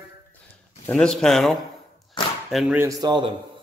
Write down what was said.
and this panel and reinstall them.